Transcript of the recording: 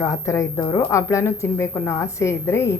ಆ ಥರ ಇದ್ದವರು ಹಪ್ಳನೂ ತಿನ್ನಬೇಕು ಅನ್ನೋ ಆಸೆ ಇದ್ದರೆ ಈ.